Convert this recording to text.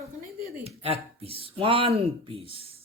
ওখানেই দিয়ে দিই। এক piece, one piece.